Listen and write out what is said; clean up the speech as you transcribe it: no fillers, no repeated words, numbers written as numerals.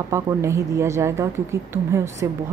पापा को नहीं दिया जाएगा क्योंकि तुम्हें उससे बहुत।